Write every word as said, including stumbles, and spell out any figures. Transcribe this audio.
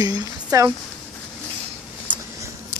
So.